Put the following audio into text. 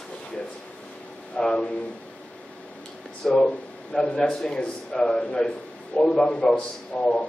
What you get. So now the next thing is, if all the bounding boxes are